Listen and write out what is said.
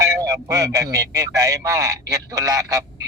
อำเภอเกษตรวิสัยมาเฮ็ดธุระครับ